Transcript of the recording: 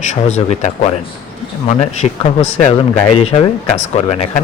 সহযোগিতা করেন। মানে শিক্ষক হচ্ছে একজন গাইড হিসাবে কাজ করবেন এখানে।